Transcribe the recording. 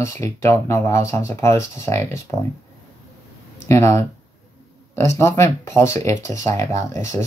Honestly don't know what else I'm supposed to say at this point. You know, there's nothing positive to say about this, is